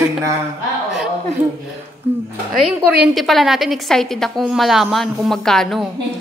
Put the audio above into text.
Na. Ah, oo. Ay, yung kuryente pala natin, excited akong malaman kung magkano.